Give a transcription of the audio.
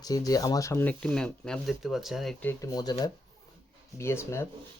যে আমার সামনে একটি ম্যাপ দেখতে পাচ্ছেন, একটি মৌজা map, BS map.